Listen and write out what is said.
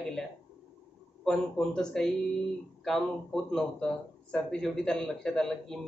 गेल्या, पण कोणतंच काही काम होत नव्हतं. सरते शेवटी त्याला लक्षात आलं की.